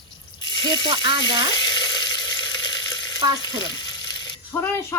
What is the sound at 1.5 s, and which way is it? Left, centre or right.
Frying, centre.